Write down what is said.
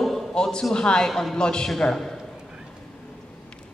Or too high on blood sugar.